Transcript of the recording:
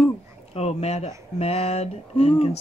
Oh, mad, mad and